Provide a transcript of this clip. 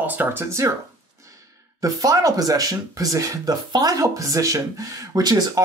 Starts at 0. The final position, which is